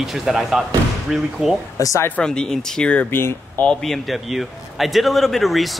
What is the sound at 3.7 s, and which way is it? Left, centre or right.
Speech, centre.